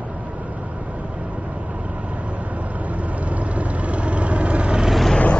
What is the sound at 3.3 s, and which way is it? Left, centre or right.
Vehicle, right.